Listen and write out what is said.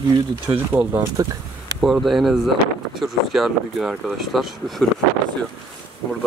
Büyüdü, çocuk oldu artık. Bu arada Enez'de oldukça rüzgarlı bir gün arkadaşlar. Üfür üfür esiyor. Burada.